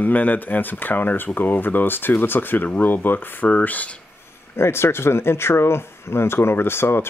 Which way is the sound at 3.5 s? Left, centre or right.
Left.